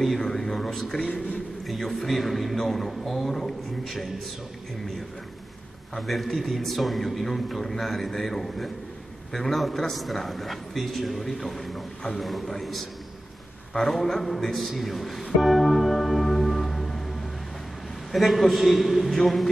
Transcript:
Aprirono i loro scrigni e gli offrirono in dono oro, incenso e mirra. Avvertiti in sogno di non tornare da Erode, per un'altra strada fecero ritorno al loro paese. Parola del Signore. Ed eccoci giunti.